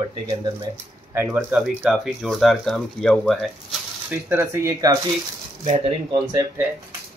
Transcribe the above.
दुपट्टे के अंदर में हैंडवर्क का भी काफ़ी जोरदार काम किया हुआ है। तो इस तरह से ये काफ़ी बेहतरीन कॉन्सेप्ट है।